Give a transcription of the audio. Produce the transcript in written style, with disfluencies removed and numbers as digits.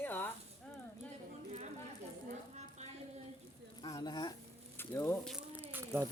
เหรอ นะฮะ เดี๋ยว เรา